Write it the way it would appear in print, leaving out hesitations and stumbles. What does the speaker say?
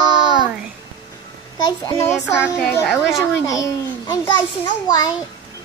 Guys, and also I wish it would get. And guys, you know why?